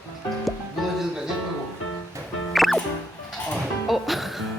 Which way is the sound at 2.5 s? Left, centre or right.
Centre.